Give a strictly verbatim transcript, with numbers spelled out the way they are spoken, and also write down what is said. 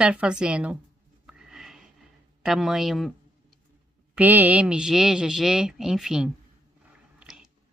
Estar fazendo tamanho P, M, G, G G, enfim.